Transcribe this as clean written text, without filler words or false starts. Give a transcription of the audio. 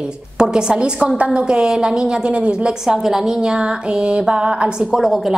Porque salís contando que la niña tiene dislexia, que la niña va al psicólogo, que la